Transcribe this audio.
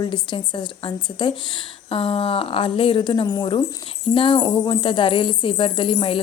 Distance ಅನಿಸುತ್ತೆ. ಅಲ್ಲೇ ಇರೋದು ನಮ್ಮೂರು. ಇನ್ನು ಹೋಗುವಂಥ ದಾರಿಯಲ್ಲಿ ಸೇಬರ್ದಲ್ಲಿ.